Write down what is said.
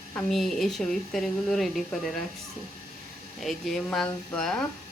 আমি এইসব ইফতারিগুলো রেডি করে রাখছি। এই যে মালপা।